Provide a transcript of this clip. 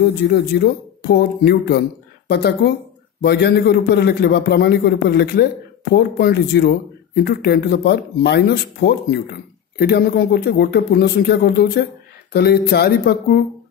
0004 newton ବା ତାକୁ ବୈଜ୍ଞାନିକ ରୂପରେ ଲେଖିଲେ ବା ପ୍ରାମାଣିକ ରୂପରେ ଲେଖିଲେ 4.0 into 10 to the power -4 newton। ଏଠି ଆମେ କ'ଣ କରୁଛେ? ଗୋଟେ ପୂର୍ଣ୍ଣ ସଂଖ୍ୟା କରିଦେଉଛେ। ତାହେଲେ ଏ ଚାରି ପାଖକୁ।